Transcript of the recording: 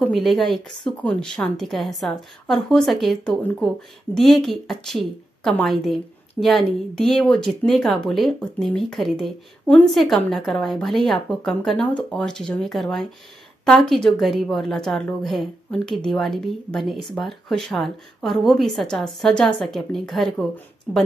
मिलेगा एक सुकून, शांति का एहसास। और हो सके तो उनको दिए की अच्छी कमाई दे, यानी दिए वो जितने का बोले उतने में ही खरीदे, उनसे कम ना करवाएं। भले ही आपको कम करना हो तो और चीज़ों में करवाएं, ताकि जो गरीब और लाचार लोग हैं उनकी दिवाली भी बने इस बार खुशहाल और वो भी सजा सके अपने घर को।